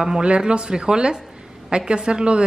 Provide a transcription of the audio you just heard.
Moler los frijoles hay que hacerlo